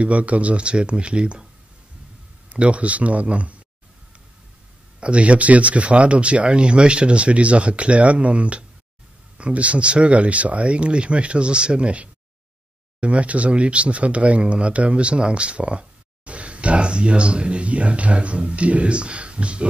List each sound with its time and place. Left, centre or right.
0.0 s speech: right
2.5 s speech: right
5.0 s speech: right